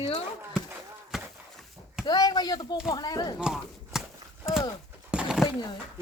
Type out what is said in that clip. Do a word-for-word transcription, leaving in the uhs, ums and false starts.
เฮ้ยมาอยู่ตะปูบอกแน่เลย เออเป็นเลย.